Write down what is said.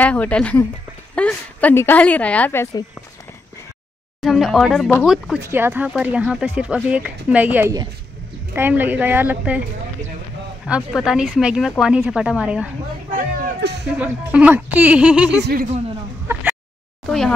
है होटल पर निकाल ही रहा यार पैसे। हमने ऑर्डर बहुत कुछ किया था पर यहाँ पे सिर्फ अभी एक मैगी आई है। टाइम लगेगा यार लगता है। अब पता नहीं इस मैगी में कौन ही झपाटा मारेगा। मक्की। तो यहाँ।